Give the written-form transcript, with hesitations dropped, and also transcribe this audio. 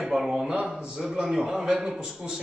Balona z dlanjo. Vedno poskusim.